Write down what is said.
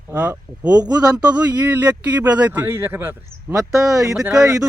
ಹೋಗುದಂಥದ್ದು ಈ ಲೆಕ್ಕಿಗೆ ಬೆಳೆದೈತಿ. ಈ ಲೆಕ್ಕ ಬೀಳತ್ರಿ. ಮತ್ತು ಇದಕ್ಕೆ ಇದು.